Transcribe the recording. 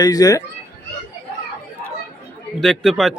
এই যে দেখতে পাচ্ছি।